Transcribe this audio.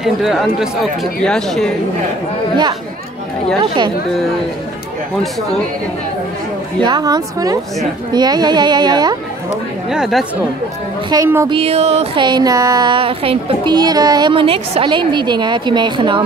En de anders ook jasje. Jasje en de handschoen. Ja, handschoenen? Ja. Ja, that's all. Geen mobiel, geen papieren, helemaal niks. Alleen die dingen heb je meegenomen.